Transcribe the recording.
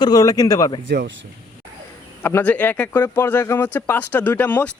গরুগুলো কিনতে পারবে। জি অবশ্যই। আপনার যে এক এক করে পর্যায়ক্রম হচ্ছে 5টা, দুইটা মোষ।